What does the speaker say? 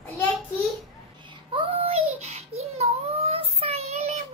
Olha aqui. Oi! E nossa, ele é